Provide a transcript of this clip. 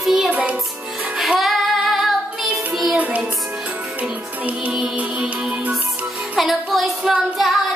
Feel it, help me feel it, pretty please. And a voice from down.